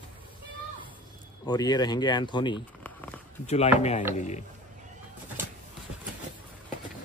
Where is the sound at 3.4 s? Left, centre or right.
Left.